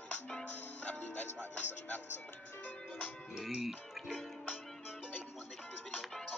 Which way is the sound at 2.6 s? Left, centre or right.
Left.